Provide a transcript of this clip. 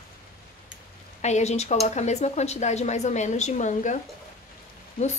Aí a gente coloca a mesma quantidade mais ou menos de manga no